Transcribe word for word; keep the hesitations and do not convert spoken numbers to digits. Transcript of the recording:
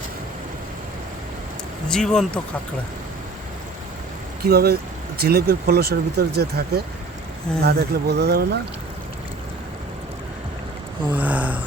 জীবন্ত কাঁকড়া। কিভাবে ঝিনুকের খোলসের ভিতর যে থাকে না দেখলে বোঝা যাবে না। Wow.